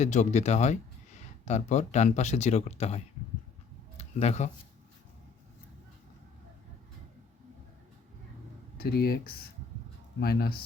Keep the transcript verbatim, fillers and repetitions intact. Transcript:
যোগ দিতে হয়, তারপর ডান পাশে জিরো করতে হয়। দেখো, three x minus.